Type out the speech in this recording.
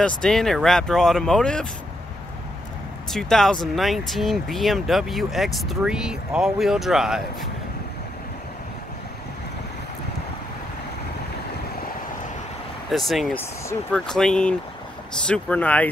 Just in at Raptor Automotive, 2019 BMW X3 all-wheel drive. This thing is super clean, super nice.